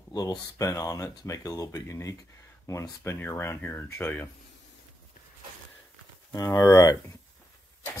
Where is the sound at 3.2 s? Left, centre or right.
Left.